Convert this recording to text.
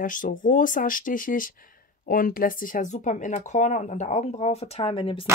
So rosa stichig und lässt sich ja super im Inner Corner und an der Augenbraue verteilen, wenn ihr ein bisschen